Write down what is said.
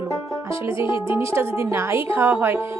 আসলে যে জিনিসটা যদি নাই খাওয়া হয়।